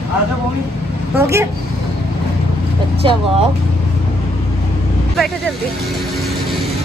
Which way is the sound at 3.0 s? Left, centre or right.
Centre.